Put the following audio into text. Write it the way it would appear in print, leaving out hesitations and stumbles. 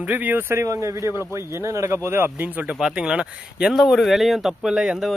Review. சரி வாங்க வீடியோக்குள்ள போய் என்ன நடக்க போகுது அப்படின்னு சொல்லிட்டு பார்த்தீங்கன்னா, எந்த ஒரு வேலையும் தப்பு இல்லை, எந்த.